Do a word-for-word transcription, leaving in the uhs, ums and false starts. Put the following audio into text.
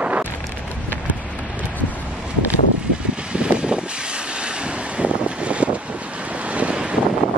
(no speech)